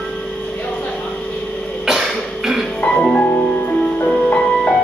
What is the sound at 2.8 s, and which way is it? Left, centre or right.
Music, centre.